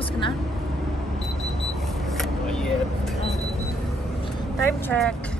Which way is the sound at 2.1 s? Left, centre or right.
Centre.